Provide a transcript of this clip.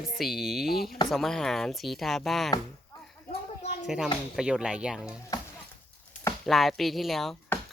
สีผสมอาหาร สีทาบ้าน ใช้ทำประโยชน์หลายอย่าง หลายปีที่แล้ว